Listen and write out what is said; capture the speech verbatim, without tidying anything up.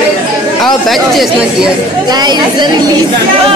Our budget is not here. Guys, the relief.